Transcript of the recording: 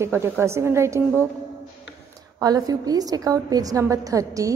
Take out your cursive handwriting book. All of you, please take out page number 30.